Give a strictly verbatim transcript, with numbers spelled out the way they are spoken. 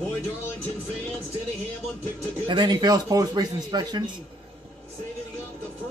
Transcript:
Boy, Darlington fans, Denny Hamlin picked a good And then he fails post-race inspections. Saving up the first.